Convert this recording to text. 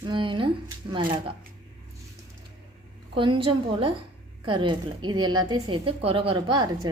3 மிளகாய், கொஞ்சம் போல் கருவேப்பிலை. இது எல்லாத்தையும் சேர்த்து கொர கொரப்பாக அரைச்சி.